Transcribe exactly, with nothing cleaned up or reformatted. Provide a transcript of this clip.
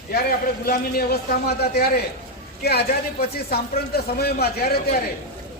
જ્યારે આપણે ગુલામીની અવસ્થામાં હતા ત્યારે કે આઝાદી પછી સાંપ્રત સમયમાં જ્યારે ત્યારે.